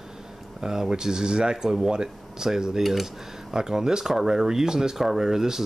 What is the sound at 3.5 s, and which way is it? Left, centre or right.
Speech, centre.